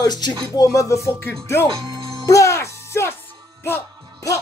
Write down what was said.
It's Cheeky Boy motherfucking down. Blast! Shots! Pop, pop.